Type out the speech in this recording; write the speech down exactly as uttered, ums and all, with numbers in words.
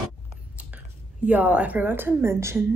Y'all, I forgot to mention.